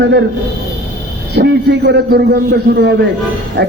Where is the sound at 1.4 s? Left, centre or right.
Right.